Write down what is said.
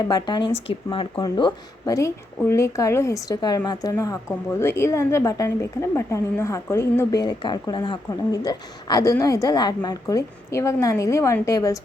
ಬಟಾಣಿನ skip ಮಾಡಿಕೊಂಡು ಬರೀ ಹುರುಳಿಕಾಳು, ಹೆಸ್ರು ಕಾಳು ಮಾತ್ರನೂ ಹಾಕ್ಕೊಬೋದು. ಇಲ್ಲಾಂದರೆ ಬಟಾಣಿ ಬೇಕಂದರೆ ಬಟಾಣಿನೂ ಹಾಕ್ಕೊಳ್ಳಿ. ಇನ್ನೂ ಬೇರೆ ಕಾಳು ಕೂಡ ಹಾಕ್ಕೊಂಡಂಗಿದ್ದರೆ ಅದನ್ನು ಇದ್ರಲ್ಲಿ ಆ್ಯಡ್ ಮಾಡ್ಕೊಳ್ಳಿ. ಇವಾಗ ನಾನಿಲ್ಲಿ 1 ಟೇಬಲ್.